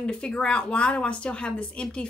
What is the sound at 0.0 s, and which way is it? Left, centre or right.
Speech, centre.